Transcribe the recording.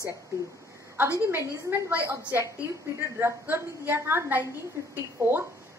Objective. अब देखिए, management by objective Peter Drucker ने दिया था 1954।